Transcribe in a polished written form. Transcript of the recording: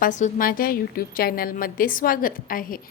पासून माझ्या यूट्यूब चॅनलमध्ये स्वागत आहे.